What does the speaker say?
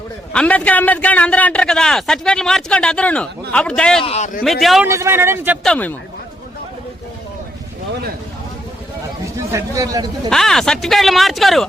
అంబేద్కర్ అంబేద్కర్ అని అందరూ అంటారు కదా, సర్టిఫికేట్లు మార్చుకోండి అందరూ. అప్పుడు మీ దేవుడు నిజమైన చెప్తాం మేము. సర్టిఫికేట్లు మార్చుకోరు.